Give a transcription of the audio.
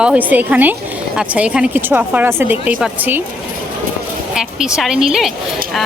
হয়েছে এখানে। আচ্ছা, এখানে কিছু অফার আছে দেখতেই পাচ্ছি। এক পিস শাড়ি নিলে।